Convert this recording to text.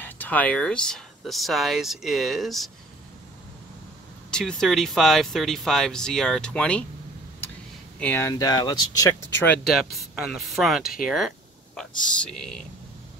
Tires. The size is 235/35 ZR20. And let's check the tread depth on the front here. Let's see.